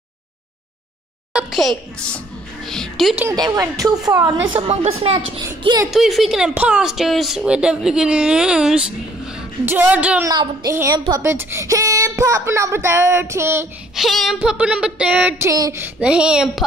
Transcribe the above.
Cupcakes. Do you think they went too far on this Among Us match? Yeah, three freaking imposters. We're definitely gonna lose. Judge not with the hand puppets. Hand puppet number 13. Hand puppet number 13. The hand puppet.